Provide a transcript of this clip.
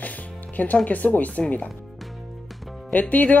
괜찮게 쓰고 있습니다. 에뛰드.